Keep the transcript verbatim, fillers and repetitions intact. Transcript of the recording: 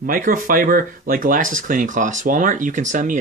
Microfiber, like glasses cleaning cloths. Walmart, you can send me